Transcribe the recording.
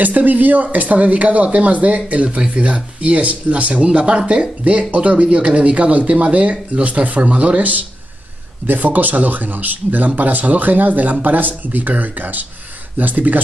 Este vídeo está dedicado a temas de electricidad y es la segunda parte de otro vídeo que he dedicado al tema de los transformadores de focos halógenos, de lámparas halógenas, de lámparas dicroicas, las típicas